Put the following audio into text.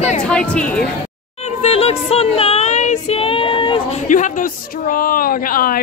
Thai tea. They look so nice, yes. You have those strong eyes.